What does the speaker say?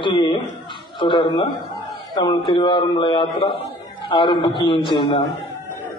തുടർന്ന് നമ്മൾ തിരുവാറന്മുള യാത്ര ആരംഭിക്കുകയും ചെയ്യുന്നതാണ്.